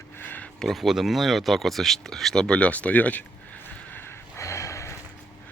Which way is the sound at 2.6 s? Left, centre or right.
Left.